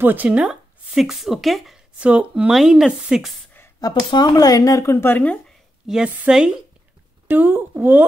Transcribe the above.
போச்சுன்னா 6. Okay, so -6. அப்போ formula என்ன இருக்குன்னு பாருங்கள். Si2O.